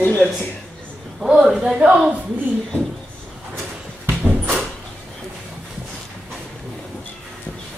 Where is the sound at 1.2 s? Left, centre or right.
Centre.